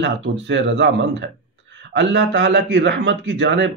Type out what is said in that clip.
तुझसे रजामंद है। अल्लाह ताला की रहमत की जानिब।